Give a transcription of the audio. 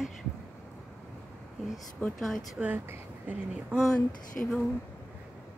Hier is spotlights ook vir in die aand as jy wil.